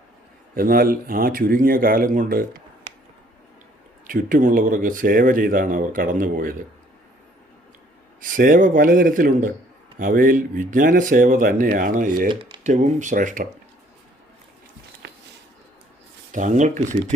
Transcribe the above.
എന്നാൽ ആ ചുരുങ്ങിയ കാലം കൊണ്ട് ചുറ്റുമുള്ളവർക്ക് സേവ ചെയ്താണ് അവർ കടന്നുപോയത്. സേവ പലതരത്തിലുണ്ട്. അവയിൽ വിജ്ഞാന സേവ തന്നെയാണ് ഏറ്റവും ശ്രേഷ്ഠം. തങ്ങൾക്ക് സിദ്ധി.